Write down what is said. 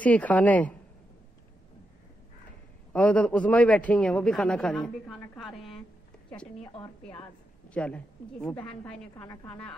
खाने। और उधर उज़मा भी बैठी हैं, वो भी खाना खा रही हैं। हम भी खाना खा रहे हैं, चटनी और प्याज। चले। जिस बहन भाई ने खाना खाना।